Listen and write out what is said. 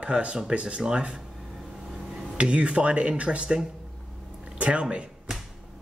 Personal business life. Do you find it interesting? Tell me.